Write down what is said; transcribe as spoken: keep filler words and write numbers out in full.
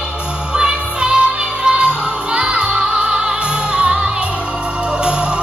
We're sailing the night.